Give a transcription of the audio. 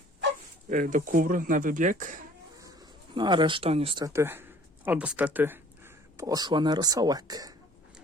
Do kur na wybieg. No a reszta niestety, albo stety, poszła na rosołek.